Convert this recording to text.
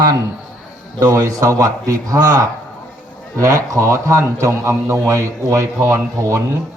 ท่าน โดยสวัสดิภาพ และขอท่านจงอำนวยอวยพรผล